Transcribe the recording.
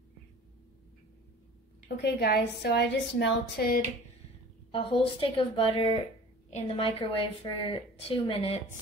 Okay guys, so I just melted a whole stick of butter in the microwave for 2 minutes.